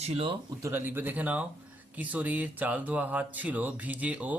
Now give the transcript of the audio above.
ছিল? উত্তরটা লিখবে, দেখে নাও। কিশোরীর চাল ধোয়া হাত ছিল ভিজে ও।